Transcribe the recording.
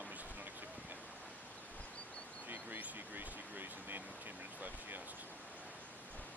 She's not accepting that. She agrees, she agrees, she agrees, and then 10 minutes later she asks.